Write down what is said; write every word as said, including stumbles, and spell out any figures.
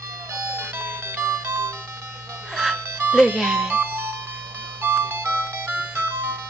Look at it.